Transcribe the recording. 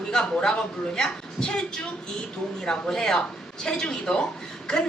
우리가 뭐라고 부르냐? 체중이동이라고 해요. 체중이동. 근데